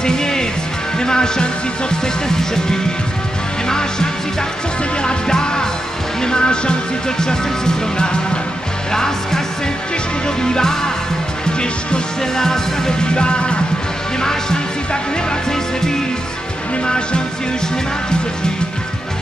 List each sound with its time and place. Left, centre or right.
0.0 s music: left
12.4 s music: centre
13.1 s music: left
16.8 s music: left